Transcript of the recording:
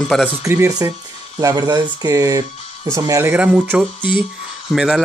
Para suscribirse. La verdad es que eso me alegra mucho y me da la